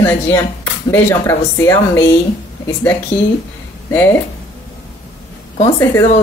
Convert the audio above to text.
Fernandinha, um beijão pra você, amei esse daqui, né? Com certeza vou